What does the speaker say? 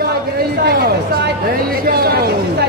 There you go. There you go.